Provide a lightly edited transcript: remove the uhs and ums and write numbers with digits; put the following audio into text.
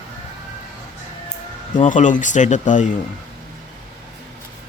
Ito mga kalugit, start na tayo.